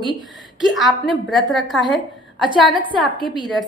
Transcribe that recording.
कि आपने व्रत रखा है, अचानक से आपके पीरियड्स।